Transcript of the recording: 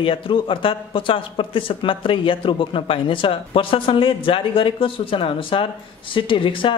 यात्रु अर्थात् 50% मात्रै यात्रु बोक्न पाइनेछ। प्रशासनले जारी गरेको सूचना अनुसार सिटी रिक्सा।